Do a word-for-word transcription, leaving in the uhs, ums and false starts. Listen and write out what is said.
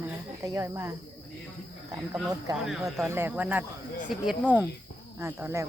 นะคะทยอยมา ตามกำหนดการเพราะตอนแรกว่านัด สิบเอ็ดโมงอ่าตอนแรก